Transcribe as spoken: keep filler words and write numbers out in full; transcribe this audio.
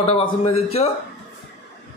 কটা বাসন মেজেছ?